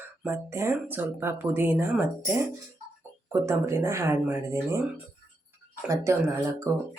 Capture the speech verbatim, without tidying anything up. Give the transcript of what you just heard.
ಮತ್ತು ಸ್ವಲ್ಪ ಪುದೀನ ಮತ್ತು ಕೊತ್ತಂಬರಿನ ಆ್ಯಡ್ ಮಾಡಿದ್ದೀನಿ. ಮತ್ತು ಒಂದು ನಾಲ್ಕು.